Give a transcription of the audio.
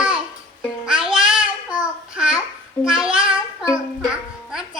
ยไก่ย่างถูกเผาไก่ย่างถูกเผามาจ